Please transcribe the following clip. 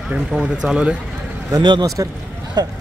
टेम्पोमध्ये चालवले. धन्यवाद नमस्कार.